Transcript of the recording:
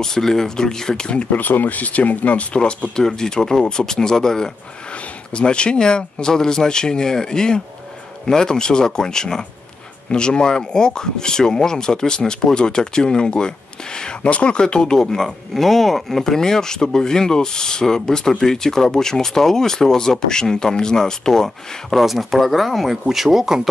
Или в других каких-нибудь операционных системах, где надо 100 раз подтвердить. Вот вы вот, собственно, задали значение, и на этом все закончено. Нажимаем ОК, все, можем, соответственно, использовать активные углы. Насколько это удобно? Ну, например, чтобы в Windows быстро перейти к рабочему столу, если у вас запущено, там, не знаю, 100 разных программ и куча окон,